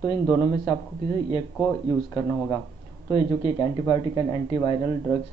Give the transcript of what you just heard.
तो इन दोनों में से आपको किसी एक को यूज़ करना होगा। तो ये जो कि एक antibiotic and antiviral drugs.